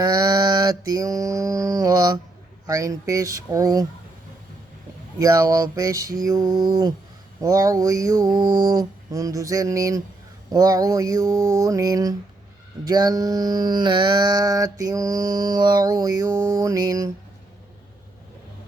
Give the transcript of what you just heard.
ওয়া আইন পেশ উ, ইয়া ওয়াও পেশ ইউ, ওয়া নুন দুজের নিন, ওয়া উয়ুনিন, জান্নাতিন ওয়া উয়ুনিন।